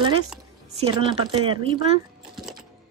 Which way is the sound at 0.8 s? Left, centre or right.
Centre.